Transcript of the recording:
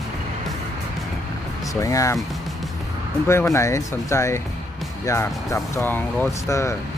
สวยงาม เพื่อนๆคนไหนสนใจ อยากจับจอง Roadster